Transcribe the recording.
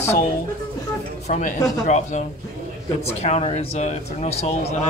Soul from it into the drop zone. Its counter is if there are no souls in